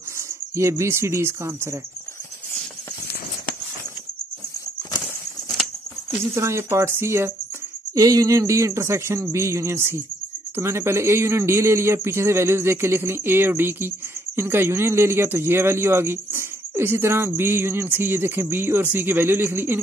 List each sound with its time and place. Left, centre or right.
0.6 s a man's voice: right
5.0 s a sound: centre
6.3 s a man's voice: right
7.9 s a man's voice: right